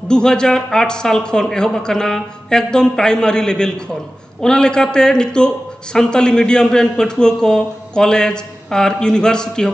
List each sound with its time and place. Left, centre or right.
0.1 s a man's voice: centre